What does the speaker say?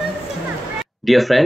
Dear friends.